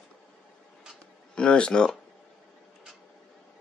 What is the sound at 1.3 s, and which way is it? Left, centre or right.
Speech, centre.